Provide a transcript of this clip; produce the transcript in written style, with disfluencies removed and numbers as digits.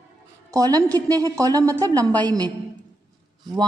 Column कितने हैं? Column मतलब लंबाई में।